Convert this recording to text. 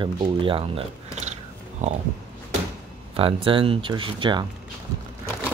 全不一样的。好，反正就是这样。